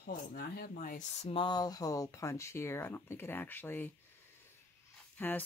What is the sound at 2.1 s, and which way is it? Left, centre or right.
Speech, left.